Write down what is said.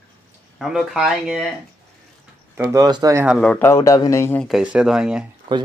हम लोग खाएंगे। तो दोस्तों यहाँ लोटा उटा भी नहीं है, कैसे धोएंगे कुछ।